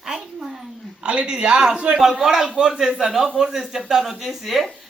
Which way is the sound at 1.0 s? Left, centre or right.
Right.